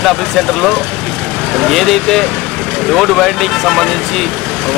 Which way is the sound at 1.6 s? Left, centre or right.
Centre.